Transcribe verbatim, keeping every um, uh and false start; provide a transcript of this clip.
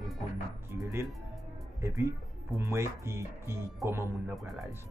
Enkoni ki rele l, epi pou mwen ki, ki kòman moun nan pral aji.